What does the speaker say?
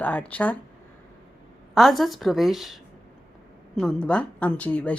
84. आजच प्रवेश नोंदवा. आमची.